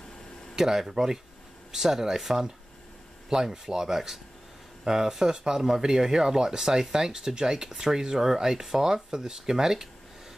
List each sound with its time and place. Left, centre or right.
0.6 s speech: centre